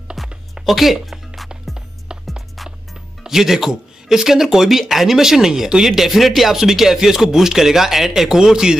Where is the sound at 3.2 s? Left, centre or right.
Centre.